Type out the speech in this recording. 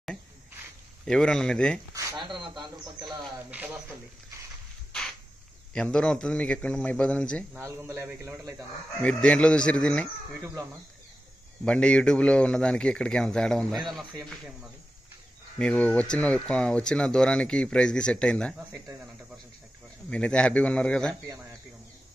ఎవరన్నా మీది? తాండ్ర పక్కల మిట్టబాస్పల్లి. ఎంత దూరం అవుతుంది మీకు ఇక్కడ మైబాద్ నుంచి? 450 కిలోమీటర్లు అవుతా. మీరు దేంట్లో చూసారు దీన్ని? యూట్యూబ్లో అన్న. బండి యూట్యూబ్లో ఉన్నదానికి ఇక్కడికి ఏమైనా తేడా ఉందా? లేదన్న, same to same ఉన్నది. మీకు వచ్చిన దూరానికి ఈ ప్రైస్కి సెట్ అయిందా? సెట్ అయింది 100%, 100%. మీరైతే హ్యాపీగా ఉన్నారు కదా? హ్యాపీ అన్న, హ్యాపీగా ఉన్నా.